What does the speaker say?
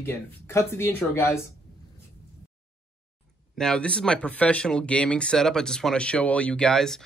Again, cut to the intro, guys. Now, this is my professional gaming setup. I just want to show all you guys.